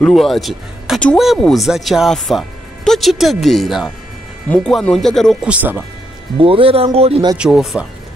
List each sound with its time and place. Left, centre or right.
0.0 s speech: centre
6.3 s speech: centre
7.3 s speech: centre